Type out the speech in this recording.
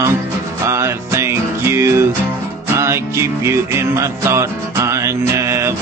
I thank you. I keep you in my thought. I never.